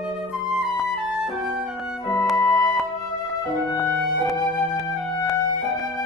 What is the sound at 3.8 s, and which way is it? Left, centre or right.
Music, centre.